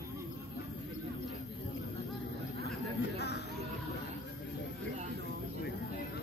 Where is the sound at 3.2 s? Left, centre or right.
Left.